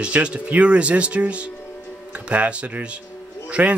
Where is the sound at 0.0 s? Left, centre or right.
Centre.